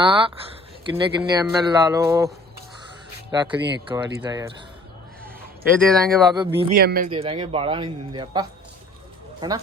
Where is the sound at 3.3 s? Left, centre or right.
Centre.